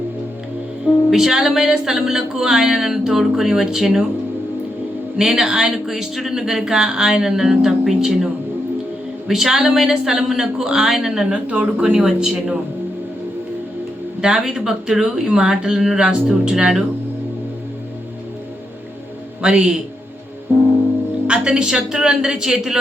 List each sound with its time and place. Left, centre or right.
1.1 s speech: centre
5.1 s speech: centre
11.4 s speech: right
11.9 s speech: centre
14.2 s speech: centre
19.4 s speech: centre
21.2 s speech: centre